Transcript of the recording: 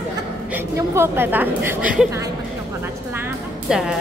ខ្ញុំវកដែរតា ចាយមិនខ្ញុំគាត់ថាឆ្លាត ចា។